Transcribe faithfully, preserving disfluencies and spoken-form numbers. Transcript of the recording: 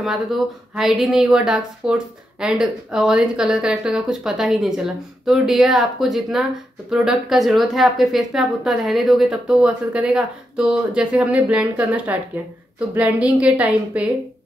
हमारा तो हाइड ही नहीं हुआ dark spots and orange colour corrector का कुछ पता ही नहीं चला। तो डियर आपको जितना प्रोडक्ट का ज़रूरत है आपके फेस पे आप उतना रहने दोगे तब तो वो असर करेगा। तो जैसे हमने ब्लेंड करना स्टार्ट किया तो ब्लेंडिंग के टाइम पे।